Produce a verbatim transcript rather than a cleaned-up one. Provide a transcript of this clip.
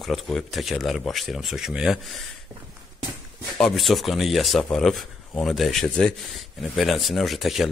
Domkrat qoyub təkərləri başlayıram sökməyə. Abisovkanı yiyəsi aparıb, onu dəyişəcək. Yəni beləsinə təkərlər.